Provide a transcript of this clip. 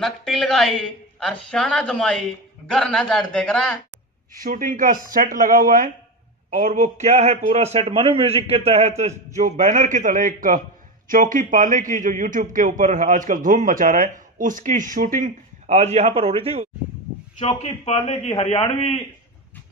नकटी लगाई और शाना जमाई घर ना जाड़ दे करा। शूटिंग का सेट लगा हुआ है और वो क्या है पूरा सेट मनु म्यूजिक के तहत जो बैनर के तले एक चौकी पाले की जो यूट्यूब के ऊपर आजकल धूम मचा रहा है, उसकी शूटिंग आज यहां पर हो रही थी। चौकी पाले की हरियाणवी।